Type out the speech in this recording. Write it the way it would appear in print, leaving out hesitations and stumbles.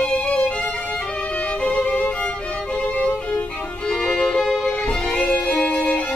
(no speech)